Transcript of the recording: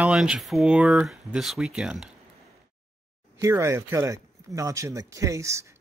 Challenge for this weekend. Here I have cut a notch in the case.